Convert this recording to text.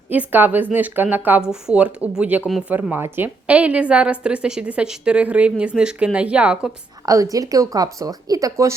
Із кави знижка на каву Форт у будь-якому форматі. Ейлі зараз 364 гривні, знижки на Якобс, але тільки у капсулах. І також